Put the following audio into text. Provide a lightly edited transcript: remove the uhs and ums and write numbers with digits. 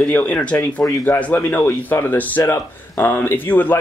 Video entertaining for you guys. Let me know what you thought of the setup. If you would like